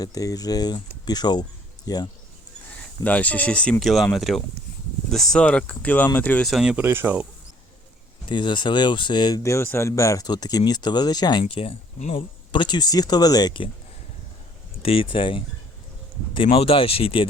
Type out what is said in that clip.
Ти вже пішов я. Далі ще 7 кілометрів. Десь 40 кілометрів я сьогодні пройшов. Ти заселився, дивився Альберт, тут таке місто величеньке. Ну, проти всіх то велике. Ти цей. Ти мав далі йти.